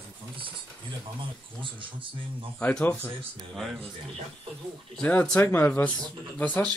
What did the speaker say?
Hi Toffe. Hi, was geht? Ja, zeig mal, was hast du?